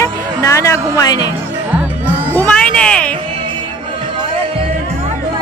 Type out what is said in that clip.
না না, ঘুমায়নি, ঘুমায়নি।